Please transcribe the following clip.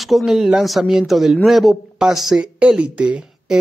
Con el lanzamiento del nuevo pase élite.